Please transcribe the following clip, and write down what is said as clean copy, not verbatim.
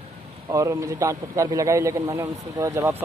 और मुझे डांट फटकार भी लगाई, लेकिन मैंने उनसे थोड़ा जवाब।